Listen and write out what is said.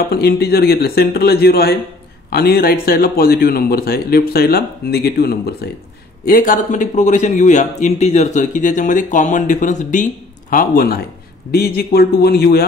आपण इंटिजर घेतले, सेंटरला झिरो आहे आणि राईट साईडला पॉझिटिव्ह नंबर्स आहे, लेफ्ट साईडला निगेटिव्ह नंबर्स आहेत. एक अरिथमेटिक प्रोग्रेशन घेऊया इंटिजरचं की ज्याच्यामध्ये common difference D हा 1 आहे. D is equal to 1 घेऊया.